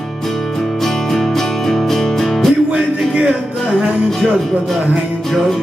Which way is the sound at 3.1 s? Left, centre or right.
Right.